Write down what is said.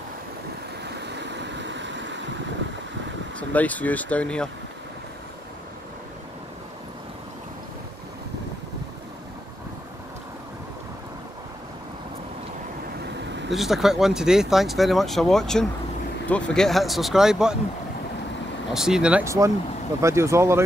Some nice views down here. There's just a quick one today. Thanks very much for watching. Don't forget to hit the subscribe button. I'll see you in the next one for videos all around.